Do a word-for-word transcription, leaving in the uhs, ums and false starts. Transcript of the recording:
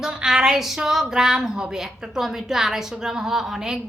একদম আড়াইশো গ্রাম হবে একটা টমেটো, আড়াইশো গ্রাম হওয়া অনেক।